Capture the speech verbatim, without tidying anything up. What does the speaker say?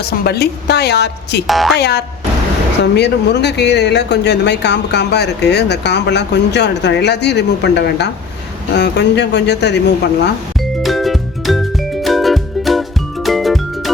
சம்பள்ளி தயார் சி தயார். ஸோ மீறு முருங்கைக்கீரையில் கொஞ்சம் இந்த மாதிரி காம்பு காம்பாக இருக்குது. இந்த காம்பெல்லாம் கொஞ்சம் எடுத்தோம், எல்லாத்தையும் ரிமூவ் பண்ண வேண்டாம், கொஞ்சம் கொஞ்சத்தை ரிமூவ் பண்ணலாம்.